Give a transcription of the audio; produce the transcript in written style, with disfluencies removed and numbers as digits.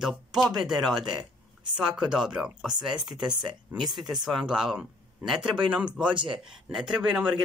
Do pobede rode! Svako dobro, osvestite se, mislite svojom glavom. Ne trebaju nam vođe, ne trebaju nam organizacije.